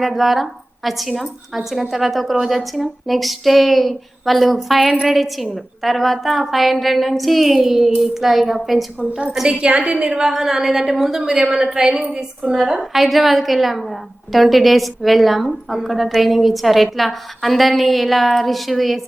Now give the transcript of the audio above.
ద్వారా వచ్చినాం. వచ్చిన తర్వాత ఒక రోజు వచ్చినాం. నెక్స్ట్ డే వాళ్ళు 500 ఇచ్చిండ్రు. తర్వాత 500 నుంచి ఇట్లా ఇక పెంచుకుంటా. అంటే క్యాంటీన్ నిర్వహణ అనేది అంటే ముందు మీరు ఏమైనా ట్రైనింగ్ తీసుకున్నారా? హైదరాబాద్కి వెళ్ళాము కదా, 20 డేస్ వెళ్ళాము. అక్కడ ట్రైనింగ్ ఇచ్చారు, ఎట్లా అందరినీ ఎలా రిసీవ్.